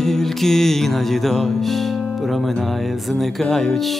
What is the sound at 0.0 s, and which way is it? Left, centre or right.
Music, centre.